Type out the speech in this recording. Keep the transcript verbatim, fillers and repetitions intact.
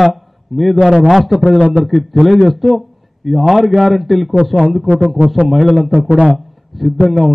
మీ ద్వారా రాష్ట్ర ప్రజలందరికీ తెలియజేస్తూ ఈ ఆరు గ్యారంటీల కోసం అందుకోవటం కోసం మహిళలంతా కూడా సిద్ధంగా.